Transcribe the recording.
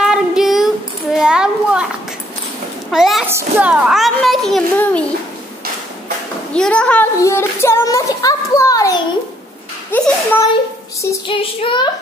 Gotta do that work. Let's go. I'm making a movie. You know how YouTube channel making uploading. This is my sister's room.